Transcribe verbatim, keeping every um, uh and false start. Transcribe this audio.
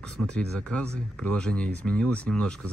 Посмотреть заказы. Приложение изменилось немножко.